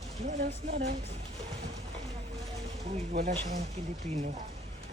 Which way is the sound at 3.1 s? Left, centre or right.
Right.